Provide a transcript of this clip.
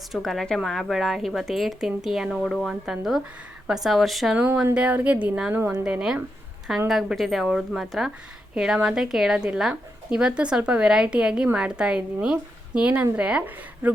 ಅಷ್ಟು ಗಲಾಟೆ ಮಾಡಬೇಡ, ಇವತ್ತು ಏಟು ತಿಂತೀಯ ನೋಡು ಅಂತಂದು. ಹೊಸ ವರ್ಷವೂ ಒಂದೇ ಅವ್ರಿಗೆ, ದಿನಾನೂ ಒಂದೇ, ಹಾಗಾಗ್ಬಿಟ್ಟಿದೆ ಅವ್ರದ್ದು ಮಾತ್ರ. ಹೇಳೋ ಮಾತೇ ಕೇಳೋದಿಲ್ಲ. ಇವತ್ತು ಸ್ವಲ್ಪ ವೆರೈಟಿಯಾಗಿ ಮಾಡ್ತಾಯಿದ್ದೀನಿ. ಏನಂದರೆ.